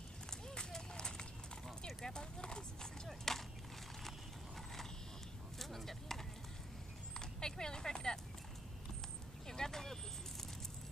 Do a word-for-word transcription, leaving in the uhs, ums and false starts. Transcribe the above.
Here, grab all the little pieces and show it to me. Oh, it's got peanut butter in it. Hey, come here, let me break it up. Here, grab the little pieces.